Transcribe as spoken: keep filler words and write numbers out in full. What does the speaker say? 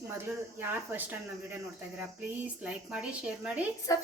ಮೊದಲು ಯಾರು first time ನಮ್ಮ ವಿಡಿಯೋ ನೋಡ್ತಾ ಇದ್ದೀರಾ, ಪ್ಲೀಸ್ ಲೈಕ್ ಮಾಡಿ, ಶೇರ್ ಮಾಡಿ.